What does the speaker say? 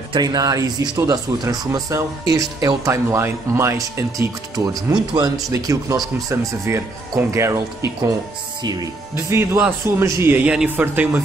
Treinar e existe toda a sua transformação. Este é o timeline mais antigo de todos, muito antes daquilo que nós começamos a ver com Geralt e com Ciri. Devido à sua magia, Yennefer tem uma